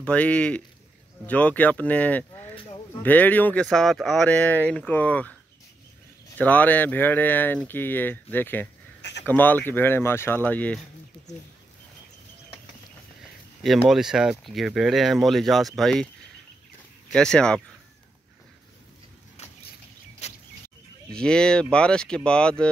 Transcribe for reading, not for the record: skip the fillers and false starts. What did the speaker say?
भाई जो कि अपने भेड़ियों के साथ आ रहे हैं, इनको चरा रहे हैं, भेड़े हैं इनकी। ये देखें कमाल की भेड़ें माशाल्लाह। ये मौली साहब की भेड़े हैं। मौली जास भाई कैसे हैं आप? ये बारिश के बाद।